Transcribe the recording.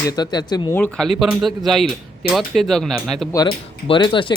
तर त्याचे मूळ खालीपर्यंत जाईल तेव्हाच ते जगणार, नाही तर बरेच असे.